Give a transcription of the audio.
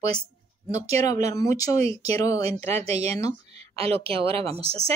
Pues no quiero hablar mucho y quiero entrar de lleno a lo que ahora vamos a hacer.